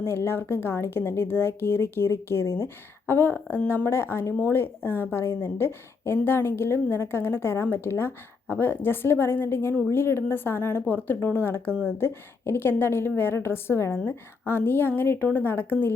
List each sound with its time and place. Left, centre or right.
0.0 s speech: left
3.1 s a woman's voice: left